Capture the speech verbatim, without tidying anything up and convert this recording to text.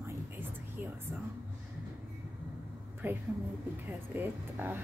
Want you guys to heal, so pray for me because it uh,